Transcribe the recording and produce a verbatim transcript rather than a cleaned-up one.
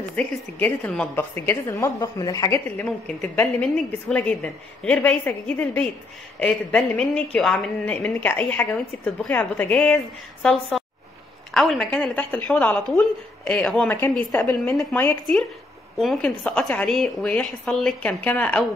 بالذكر سجادة المطبخ. سجادة المطبخ من الحاجات اللي ممكن تتبل منك بسهولة جدا، غير باقي سجاجيد البيت. آه، تتبل منك، يقع من منك اي حاجة وانتي بتطبخي على البوتاجاز، صلصه، أو المكان اللي تحت الحوض على طول، آه، هو مكان بيستقبل منك مية كتير وممكن تسقطي عليه ويحصل لك كمكمه أو.